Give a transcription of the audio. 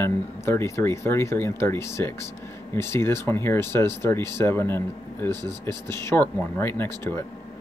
33, 33 and 36. You see this one here says 37, and it's the short one right next to it.